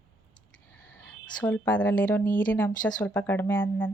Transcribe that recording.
ಸ್ವಲ್ಪ ಅದರಲ್ಲಿರೋ ನೀರಿನ ಅಂಶ ಸ್ವಲ್ಪ ಕಡಿಮೆ ಆದ.